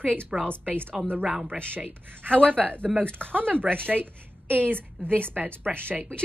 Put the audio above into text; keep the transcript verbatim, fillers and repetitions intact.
Creates bras based on the round breast shape. However, the most common breast shape is this breast shape, which